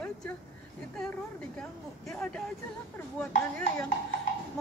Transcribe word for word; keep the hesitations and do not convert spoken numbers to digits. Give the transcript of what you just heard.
Aja diteror, diganggu, ya ada aja lah perbuatannya yang.